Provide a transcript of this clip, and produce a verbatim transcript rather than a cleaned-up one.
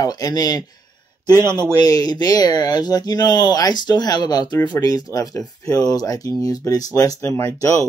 And then, then on the way there, I was like, you know, I still have about three or four days left of pills I can use, but it's less than my dose.